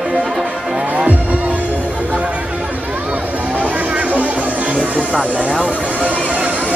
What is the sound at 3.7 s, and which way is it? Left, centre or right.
Music, right.